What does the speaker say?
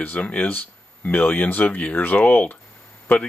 Is millions of years old. But